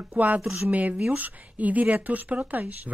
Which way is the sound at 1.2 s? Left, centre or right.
Right.